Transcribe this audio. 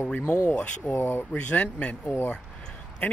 Remorse or resentment or any.